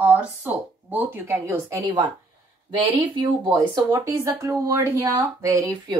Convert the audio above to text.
Or so. Both you can use, anyone. Very few boys. So what is the clue word here? Very few.